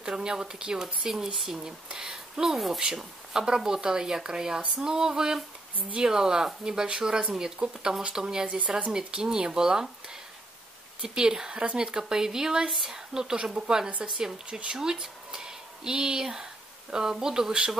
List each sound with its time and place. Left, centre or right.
0.0 s speech: centre
8.5 s speech: right
8.9 s speech: centre
11.0 s speech: centre
13.8 s speech: right
14.8 s speech: centre